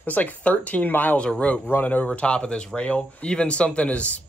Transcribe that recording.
It's like 13 miles of rope running over top of this rail. Even something as